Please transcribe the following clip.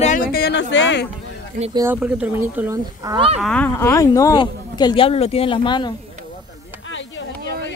Algo que yo no sé. Ten cuidado porque tu hermanito lo anda. Ay, no, que el diablo lo tiene en las manos.